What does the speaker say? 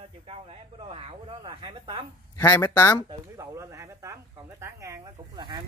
Chiều cao nãy em có đo hảo của đó là 2m8. 2m8. Từ mí bầu lên là 2m8, còn cái tán ngang nó cũng là 2.